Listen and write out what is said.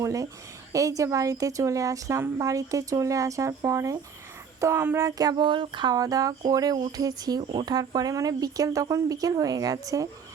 বলে। এই যে বাড়িতে চলে আসলাম। বাড়িতে চলে আসার পরে তো আমরা কেবল খাওয়া দাওয়া করে উঠেছি। ওঠার পরে মানে বিকেল, তখন বিকেল হয়ে গেছে।